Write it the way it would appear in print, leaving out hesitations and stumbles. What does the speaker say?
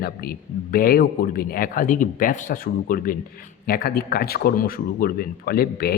আপনি ব্যয়ও করবেন, একাধিক ব্যবসা শুরু করবেন, একাধিক কাজকর্ম শুরু করবেন, ফলে ব্যয়।